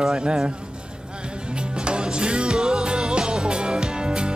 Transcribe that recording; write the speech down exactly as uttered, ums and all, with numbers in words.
Right now.